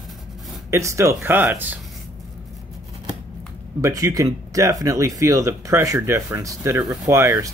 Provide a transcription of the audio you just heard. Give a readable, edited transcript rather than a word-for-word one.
It still cuts, but you can definitely feel the pressure difference that it requires.